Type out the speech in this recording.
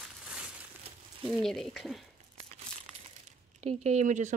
ये देख लें, ठीक है। ये मुझे।